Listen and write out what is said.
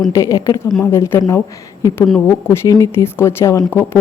ఉంటే ఎక్కడికమ్మా వెళ్తున్నావు? ఇప్పుడు నువ్వు ఖుషీని తీసుకొచ్చావనుకో.